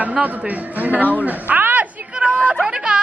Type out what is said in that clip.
안 나와도 돼. 나올래. 아, 시끄러워. 저리 가.